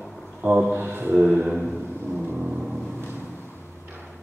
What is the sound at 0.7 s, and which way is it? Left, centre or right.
Speech, right.